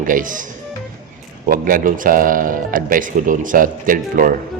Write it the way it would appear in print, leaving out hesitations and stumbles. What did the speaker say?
Guys. Huwag na doon sa advice ko doon sa third floor.